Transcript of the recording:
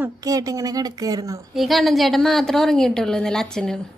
ഒക്കെ ആയിട്ട് ഇങ്ങനെ കിടക്കുകയായിരുന്നു. ഈ കണ്ണൻ ചേട്ടൻ മാത്രം ഉറങ്ങിയിട്ടുള്ളൂ ഇന്നലെ അച്ഛനും.